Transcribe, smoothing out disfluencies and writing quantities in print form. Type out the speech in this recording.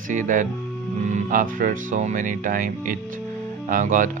See that after so many time it got